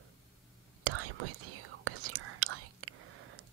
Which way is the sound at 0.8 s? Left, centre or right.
Right.